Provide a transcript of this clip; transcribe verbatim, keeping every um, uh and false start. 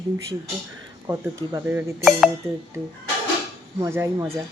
ডিম সিদ্ধ, কত কী। বাপের বাড়িতে এলে তো একটু মজাই মজা।